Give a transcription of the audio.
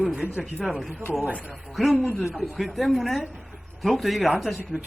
진짜 기사를 듣고 그런 분들 그 때문에 더욱더 이걸 안착시키는.